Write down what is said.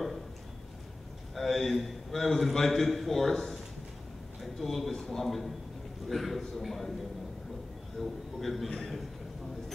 When I was invited first, I told Ms. Mohammed, forget what's her name now, but I hope forgive me. I